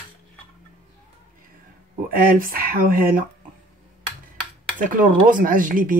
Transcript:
وألف صحة وهنا. تاكلوا الروز مع الجليبيه.